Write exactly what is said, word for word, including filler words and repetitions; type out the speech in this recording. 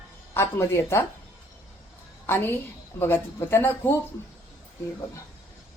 आतमध्ये येतात आणि बघा, त्यांना खूप हे बघा.